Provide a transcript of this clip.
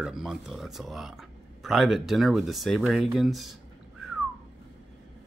A month though, that's a lot. Private dinner with the Saberhagens.